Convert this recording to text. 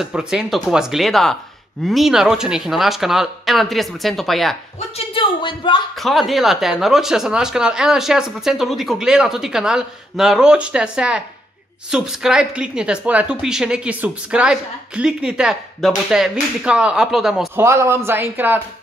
Procentov, ko vas gleda, ni naročenih na naš kanal, 31% pa je. What you doing, bro? Kaj delate? Naročite se na naš kanal, 61% ljudi, ko gleda tudi kanal, naročite se, subscribe kliknite spodaj, tu piše neki subscribe, kliknite, da boste videli, kaj uploadamo. Hvala vam za enkrat.